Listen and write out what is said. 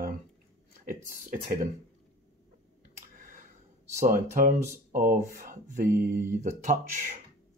It's hidden. So in terms of the touch,